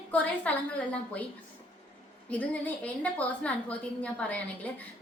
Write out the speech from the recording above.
കുറേ സ്ഥലങ്ങളിലെല്ലാം പോയി. ഇതിൽ നിന്ന് എന്റെ പേഴ്സണൽ അനുഭവത്തിൽ നിന്ന് ഞാൻ പറയുകയാണെങ്കിൽ,